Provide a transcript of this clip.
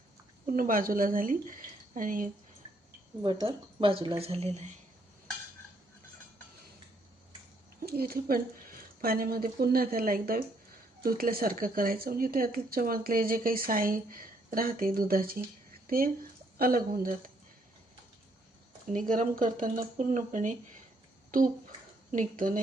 पूर्ण बाजूला झाली आणि बटर बाजूला झालेलं आहे. इथे पण पाण्यामध्ये पुन्हा त्याला एकदा धुतल्यासारखं करायचं, म्हणजे त्याच्यामधले जे काही साई राहते दुधाची ते अलग होऊन जाते. आणि गरम करताना पूर्णपणे तूप निघतं नाही.